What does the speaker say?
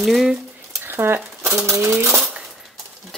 Nu ga ik